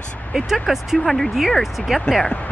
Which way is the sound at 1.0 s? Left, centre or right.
Centre.